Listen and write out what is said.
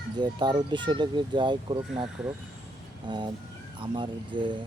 যে তার উদ্দেশ্য হলো কি, যাই করুক না করুক, আমার যে।